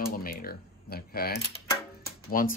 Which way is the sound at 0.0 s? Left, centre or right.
Left.